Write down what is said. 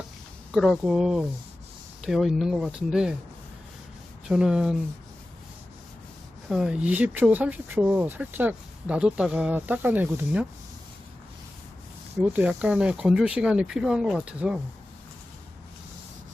닦으라고 되어 있는 것 같은데 저는 한 20초, 30초 살짝 놔뒀다가 닦아내거든요. 이것도 약간의 건조 시간이 필요한 것 같아서.